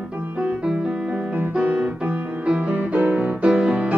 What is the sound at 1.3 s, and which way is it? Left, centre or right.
Piano, right.